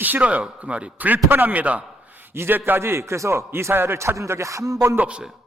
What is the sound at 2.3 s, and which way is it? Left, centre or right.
Speech, right.